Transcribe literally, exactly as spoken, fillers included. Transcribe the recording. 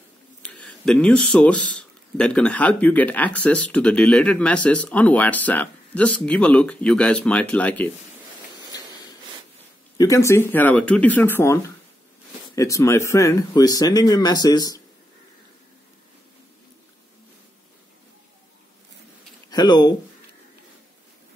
The new source that gonna help you get access to the deleted message on WhatsApp. Just give a look, you guys might like it. You can see here I have two different phone. It's my friend who is sending me message. Hello.